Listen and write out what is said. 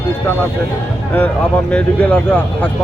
প্রতিষ্ঠান আছে, আবার মেডিকেল আছে, হাসপাতাল।